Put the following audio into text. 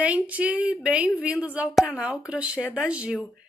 Gente, bem-vindos ao canal Crochê da Gil.